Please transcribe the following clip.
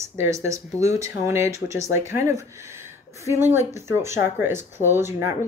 There's this blue tonage, which is like kind of feeling like the throat chakra is closed. You're not really